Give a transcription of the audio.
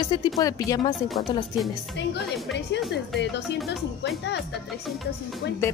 Este tipo de pijamas, ¿en cuánto las tienes? Tengo de precios desde 250 hasta 350. De